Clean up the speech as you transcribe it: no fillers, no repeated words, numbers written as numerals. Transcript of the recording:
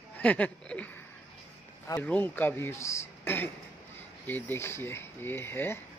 Room का view ये देखिए, ये है।